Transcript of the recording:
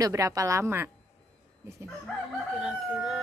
Udah berapa lama di sini? Kira-kira.